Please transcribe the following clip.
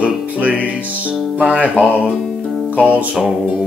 The place my heart calls home.